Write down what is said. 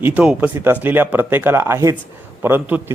इथं उपस्थित असलेल्या प्रत्येकाला आहेच, परंतु.